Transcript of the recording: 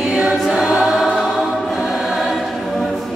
Kneel down at your